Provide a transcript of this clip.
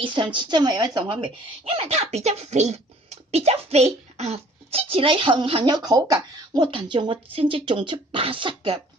喜歡吃這麼有一種口味，因為它比較肥，比較肥啊，吃起來很有口感。我感覺我現在種出80個。